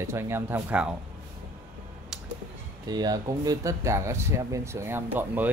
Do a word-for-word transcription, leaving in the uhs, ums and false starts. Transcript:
Để cho anh em tham khảo. Thì cũng như tất cả các xe bên xưởng em dọn mới.